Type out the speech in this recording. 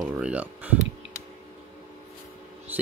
Power it up.